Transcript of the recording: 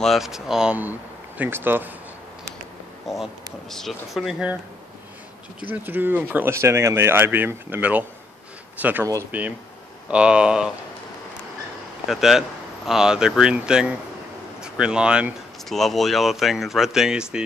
Left, pink stuff. Hold on, let me just adjust my footing here. I'm currently standing on the I-beam in the middle, centermost beam. Got that. The green thing, the green line, it's the level yellow thing, the red thing is the